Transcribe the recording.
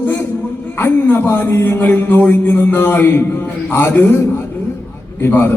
അന്നപാനീയങ്ങളിൽ നിന്ന് ഒഴിഞ്ഞു നിന്നാൽ അത് ഇബാദത്ത്.